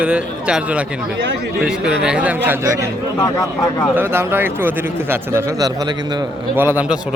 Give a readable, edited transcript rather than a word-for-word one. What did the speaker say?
চার জোড়া কিনবে, বিশেষ করে নিয়ে এসে আমি চার জোড়া কিনবো। তবে দামটা একটু অতিরিক্ত চাচ্ছে দর্শক, যার ফলে কিন্তু বলা দামটা ছোট।